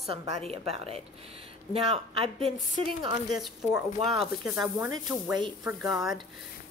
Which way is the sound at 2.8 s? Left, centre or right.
Centre.